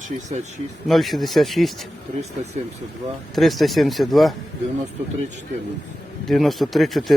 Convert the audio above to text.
66 066 372 372 93 14. 93 14.